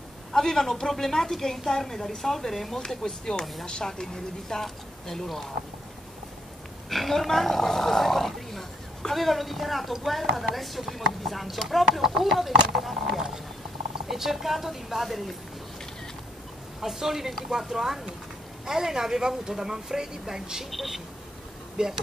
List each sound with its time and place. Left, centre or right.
0.4 s speech: centre
6.9 s a woman's voice: centre
14.0 s a woman's voice: centre
16.8 s a woman's voice: centre
20.7 s a woman's voice: centre
21.8 s speech: right